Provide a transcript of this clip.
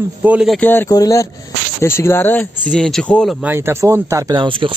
Полик akalar, ko'ringlar. Eshiklari, сиденье чехол, magnitofon, torpedani.